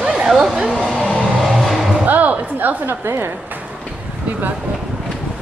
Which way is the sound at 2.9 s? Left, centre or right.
Right.